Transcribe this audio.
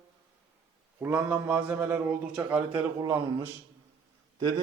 Kullanılan malzemeler oldukça kaliteli kullanılmış. Dediğim